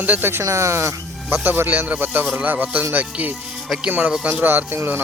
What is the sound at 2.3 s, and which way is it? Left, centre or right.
Music, right.